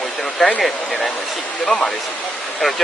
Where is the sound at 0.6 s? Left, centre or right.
Centre.